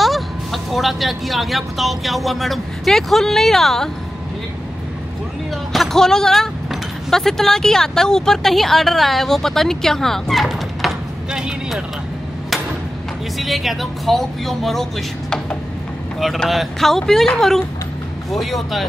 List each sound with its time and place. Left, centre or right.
0.0 s speech: centre
5.7 s speech: centre
11.3 s speech: centre
13.4 s speech: centre